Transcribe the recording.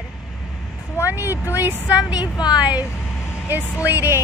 2375 is leading.